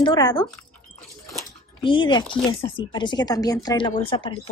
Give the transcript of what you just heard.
Dorado. Y de aquí es así. Parece que también trae la bolsa para el